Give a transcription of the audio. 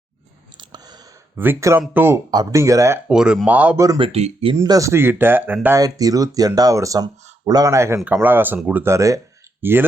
விக்ரம் 2 அப்படிங்கிற ஒரு மாபெரும் வெற்றி இண்டஸ்ட்ரி கிட்ட 2022ஆவது வருஷம் உலகநாயகன் கமலஹாசன் கொடுத்தாரு.